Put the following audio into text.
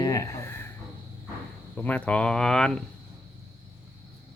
ลงมาถอน